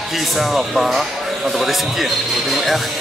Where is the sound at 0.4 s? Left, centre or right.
Centre.